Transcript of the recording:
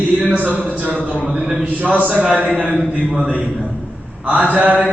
ദീനിനെ സംബന്ധിച്ചിടത്തോളം അതിന്റെ വിശ്വാസ കാര്യങ്ങളിൽ തീവ്രതയില്ല, ആചാര.